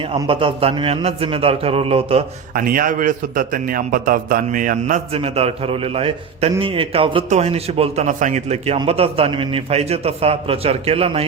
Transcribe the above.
अंबादास दानवे यांनाच जिम्मेदार ठरवलं होतं आणि यावेळेस सुद्धा त्यांनी अंबादास दानवे यांनाच जिम्मेदार ठरवलेलं आहे. त्यांनी एका वृत्तवाहिनीशी बोलताना सांगितलं की अंबादास दानवेंनी पाहिजे तसा प्रचार केला नाही.